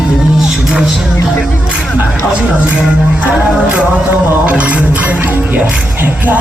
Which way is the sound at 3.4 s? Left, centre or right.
Centre.